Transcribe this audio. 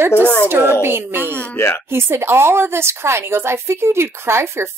You're disturbing me. Yeah. He said, all of this crying. He goes, I figured you'd cry for your